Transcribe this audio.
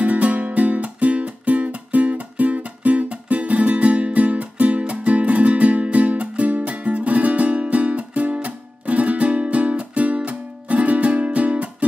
(no speech)